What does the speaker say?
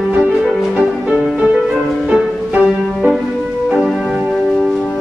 (no speech)